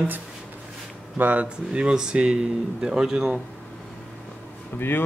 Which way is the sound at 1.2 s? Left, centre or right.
Right.